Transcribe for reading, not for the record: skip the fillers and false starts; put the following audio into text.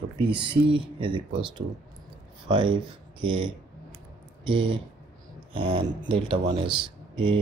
So PC is equals to 5KA and delta 1 is A.